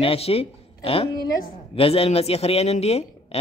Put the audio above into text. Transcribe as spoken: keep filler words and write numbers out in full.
እሺ ገዝአን መፂ ክሪአን እንድየ።